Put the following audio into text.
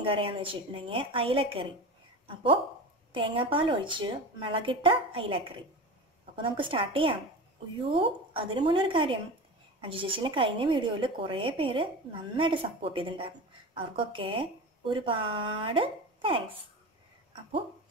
കറിയാന്ന് വെച്ചിട്ടുണ്ടെങ്കിൽ അയിലക്കറി. അപ്പോൾ തേങ്ങാപ്പാൽ ഒഴിച്ച് മുളകിട്ട അയിലക്കറി. അപ്പോൾ നമുക്ക് സ്റ്റാർട്ട് ചെയ്യാം. അയ്യോ, അതിനു മുന്നൊരു കാര്യം, അഞ്ജു ചേച്ചിനെ കഴിഞ്ഞ വീഡിയോയിൽ കുറേ പേര് നന്നായിട്ട് സപ്പോർട്ട് ചെയ്തിട്ടുണ്ടായിരുന്നു. അവർക്കൊക്കെ ഒരുപാട് thanks. അപ്പോൾ